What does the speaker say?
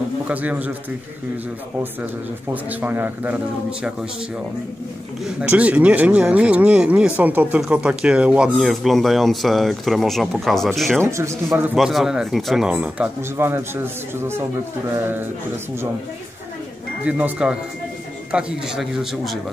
Pokazujemy, że w Polsce, że w polskich szwalniach da radę zrobić jakość. Czyli nie są to tylko takie ładnie wyglądające, które można pokazać się. Przede wszystkim bardzo funkcjonalne nerki. Funkcjonalne. Tak, używane przez osoby, które służą w jednostkach takich, gdzie się takich rzeczy używa.